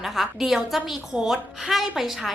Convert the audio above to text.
นะคะ เดี๋ยวจะมีโค้ดให้ไปใช้